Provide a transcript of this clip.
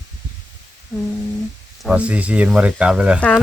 อืม พอ44มันบ่ได้กลับไปเลย สาม